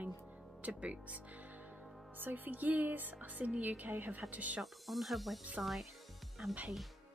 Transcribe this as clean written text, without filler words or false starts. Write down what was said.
To Boots. So for years, us in the UK have had to shop on her website and pay.